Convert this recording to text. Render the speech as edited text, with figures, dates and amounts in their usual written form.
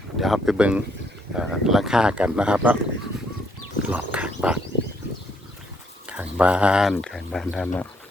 เดี๋ยวเราไปเบิ่ง หลังคากันนะครับเนาะ รอบข้างบ้าน ข้างบ้านข้างบ้านนะครับเนาะ